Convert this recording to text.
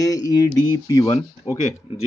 JEDP1, okay,